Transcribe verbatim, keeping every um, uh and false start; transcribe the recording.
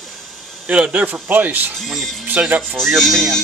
In a different place when you set it up for your pen.